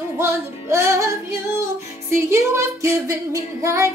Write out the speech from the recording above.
One above you. See, you have given me life.